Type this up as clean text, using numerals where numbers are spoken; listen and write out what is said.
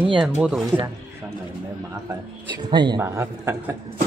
亲眼目睹一下。算了，没麻烦，去看一眼。麻烦。